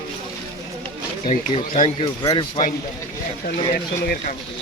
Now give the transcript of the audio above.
Thank you, thank you, very fine.